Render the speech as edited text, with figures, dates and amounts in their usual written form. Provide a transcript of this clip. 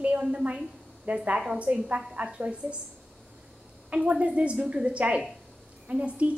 Play on the mind? Does that also impact our choices? And what does this do to the child? And as teachers,